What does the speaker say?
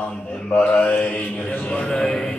ལྡན་པར་གྱུར་ཅིག།